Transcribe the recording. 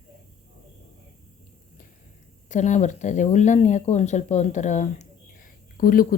ಚೆನ್ನಾಗಿ ಬರ್ತಾಯಿದೆ. ಉಲ್ಲನ್ ಯಾಕೋ ಒಂದು ಸ್ವಲ್ಪ ಒಂಥರ ಕೂದಲು.